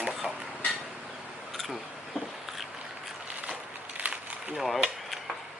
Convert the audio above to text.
บ่เข้า พี่น้อง